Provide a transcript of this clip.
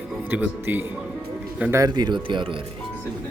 2026 വരെ.